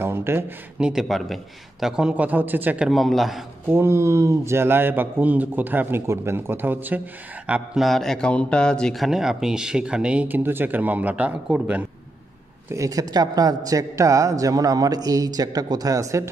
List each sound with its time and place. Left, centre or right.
0.0 s a sound: right
0.7 s speech: centre
1.0 s a man's voice: centre; by 2.8 s right
2.9 s a man's voice: centre
3.6 s a man's voice: right
7.7 s a man's voice: centre
8.9 s a man's voice: centre
10.2 s speech: right
12.6 s a man's voice: right